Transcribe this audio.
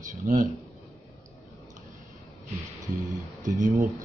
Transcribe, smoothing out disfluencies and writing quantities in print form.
Nacional. Tenemos